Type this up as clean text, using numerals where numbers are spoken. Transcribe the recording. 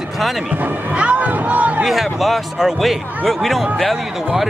Economy. We have lost our way. We don't value the water.